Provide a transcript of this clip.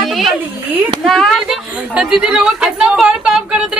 ना। दीदी, रोवा कितना बड़ पाप करत।